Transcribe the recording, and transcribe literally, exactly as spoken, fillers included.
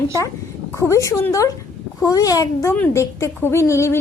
খুবই সুন্দর, খুবই একদম দেখতে খুবই নিলিবিলি।